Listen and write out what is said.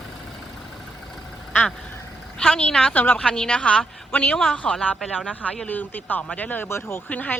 อ่ะ เท่านี้นะสำหรับคันนี้นะคะ วันนี้วาขอลาไปแล้วนะคะ อย่าลืมติดต่อมาได้เลยเบอร์โทรขึ้นให้